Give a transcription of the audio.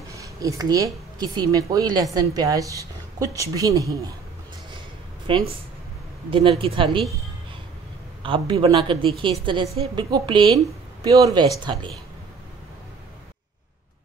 इसलिए किसी में कोई लहसुन प्याज कुछ भी नहीं है। फ्रेंड्स, डिनर की थाली आप भी बनाकर देखिए इस तरह से, बिल्कुल plane pure veg थाली है।